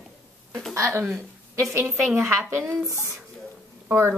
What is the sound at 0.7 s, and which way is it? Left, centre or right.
Speech, right.